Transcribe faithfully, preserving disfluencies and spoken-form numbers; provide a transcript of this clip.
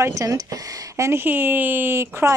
Frightened, and he cried.